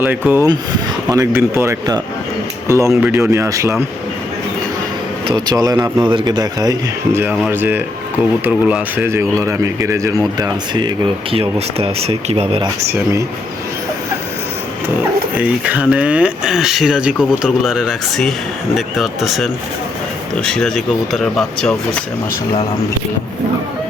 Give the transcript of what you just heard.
আলাইকুম। অনেকদিন পর একটা লং ভিডিও নিয়ে আসলাম। তো চলেন আপনাদেরকে দেখাই যে আমার যে কবুতরগুলো আছে, যেগুলোর আমি গ্যারেজের মধ্যে আনছি, এগুলো কি অবস্থায় আছে, কিভাবে রাখছি আমি। তো এইখানে সিরাজি কবুতরগুলারে রাখছি, দেখতে পারতেছেন। তো সিরাজি কবুতরের বাচ্চাও করছে, মাশাআল্লাহ, আলহামদুলিল্লাহ।